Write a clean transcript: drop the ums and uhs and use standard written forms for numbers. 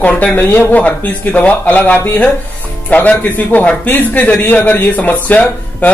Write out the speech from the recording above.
Content नहीं है, वो हर्पीज की दवा अलग आती है। अगर किसी को हर्पीज के जरिए अगर ये समस्या